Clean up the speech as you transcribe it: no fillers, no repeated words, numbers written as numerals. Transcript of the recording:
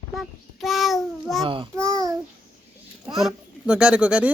হ্যাঁ, তোমার গাড়ি কই? গাড়ি?